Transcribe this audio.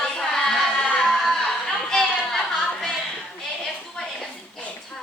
น้องเอมนะคะเป็น AF ด้วย AF 11 ใช่